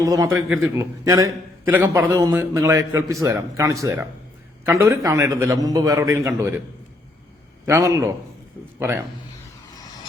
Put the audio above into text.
മാത്രമേ കരുതിയിട്ടുള്ളൂ. ഞാൻ തിലകൻ പറഞ്ഞതൊന്ന് നിങ്ങളെ കേൾപ്പിച്ചു തരാം, കാണിച്ചു തരാം. കണ്ടവർ കാണേണ്ടതില്ല, മുമ്പ് വേറെ എവിടെയും കണ്ടവർ. ഞാൻ പറഞ്ഞല്ലോ, പറയാം.